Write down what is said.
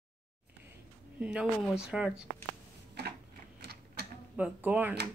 No one was hurt, but Gordon.